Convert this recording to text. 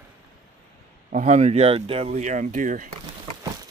100-yard deadly on deer.